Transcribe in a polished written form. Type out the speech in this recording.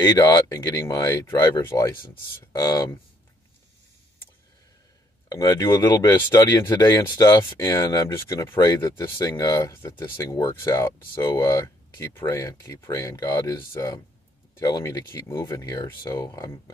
ADOT and getting my driver's license. I'm going to do a little bit of studying today and stuff, and I'm just going to pray that this thing works out. So keep praying, keep praying. God is telling me to keep moving here, so I'm